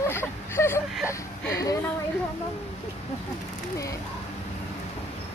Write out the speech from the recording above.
Hindi na mailhan.